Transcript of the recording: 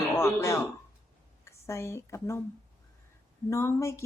ออกแล้ว ใส่กับนม น้องไม่กิน